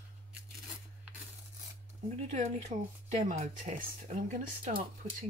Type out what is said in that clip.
I'm going to do a little demo test and I'm going to start putting